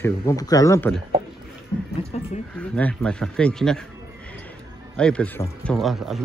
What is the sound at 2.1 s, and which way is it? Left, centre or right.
Speech, left.